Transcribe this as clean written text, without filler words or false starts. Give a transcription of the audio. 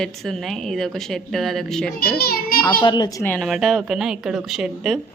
Shirts ఉన్నాయి. ఇది ఒక షర్ట్, అదొక షర్ట్. ఆఫర్లు వచ్చినాయి అనమాట. ఓకేనా? ఇక్కడ ఒక షర్ట్.